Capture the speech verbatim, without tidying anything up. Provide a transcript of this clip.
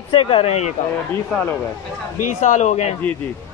से कर रहे हैं ये काम? बीस साल हो गए। बीस साल हो गए हैं। जी जी।